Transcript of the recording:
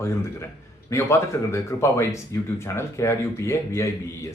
பகிர்ந்துக்கிறேன். நீங்கள் பார்த்துட்டு இருக்கிறது Krupa vibes YouTube channel, KRUPA VIBES.